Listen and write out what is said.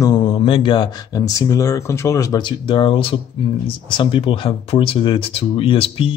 Mega, and similar controllers, but there are also some people have ported it to ESP.